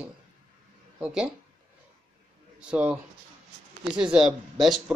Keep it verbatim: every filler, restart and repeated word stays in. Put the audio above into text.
Okay, so this is a best.